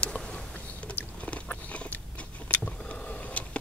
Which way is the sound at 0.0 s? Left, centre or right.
Centre.